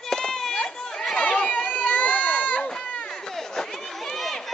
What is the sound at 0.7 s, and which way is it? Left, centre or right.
Chatter, centre.